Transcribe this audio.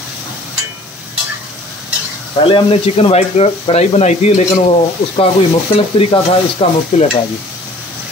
पहले हमने chicken white कढ़ाई बनाई थी, लेकिन वो उसका कोई मुख्तलिफ तरीका था, इसका मुख्तलिफ है जी।